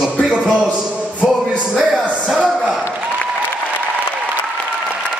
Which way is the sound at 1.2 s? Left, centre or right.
Centre.